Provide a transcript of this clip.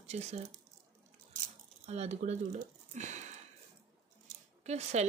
చేశారు అలా, అది కూడా చూడు. Okay, cell.